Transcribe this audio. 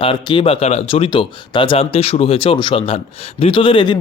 আর কে বা কারা জড়িত তা জানতে শুরু হয়েছে অনুসন্ধান। ধৃতদের এদিন।